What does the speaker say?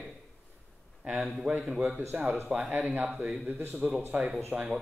And the way you can work this out is by adding up this is a little table showing what